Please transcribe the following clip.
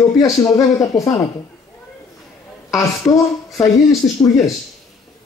Η οποία συνοδεύεται από το θάνατο. Αυτό θα γίνει στις Σκουριές.